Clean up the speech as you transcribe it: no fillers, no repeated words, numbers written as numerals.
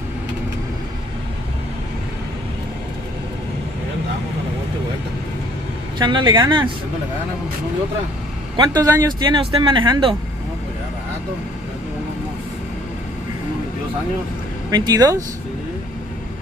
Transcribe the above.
Ahí andamos a la vuelta y vuelta. Echándole ganas. Echándole ganas, porque no hay otra. ¿Cuántos años tiene usted manejando? No, pues ya rato. Ya tengo unos 22 años. ¿22? Sí.